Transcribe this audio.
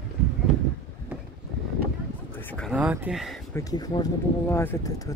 Ось канати, по яких можна було лазити. Тут.